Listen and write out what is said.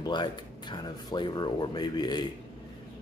Black kind of flavor, or maybe a